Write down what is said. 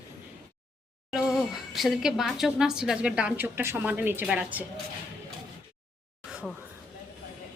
সেদিনকে বাঁ চোখ নাচছিল, আজকে ডান চোখটা সমানে নিচে বেড়াচ্ছে।